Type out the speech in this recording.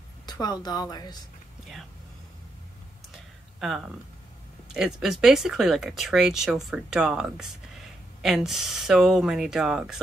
$12. Yeah. It was basically like a trade show for dogs, and so many dogs.